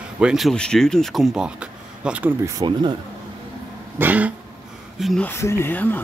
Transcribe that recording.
Wait until the students come back. That's going to be fun, isn't it? There's nothing here, man.